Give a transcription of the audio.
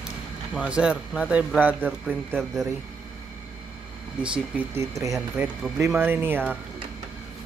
Mga sir, natay Brother printer diri DCPT 300. Problema ni niya,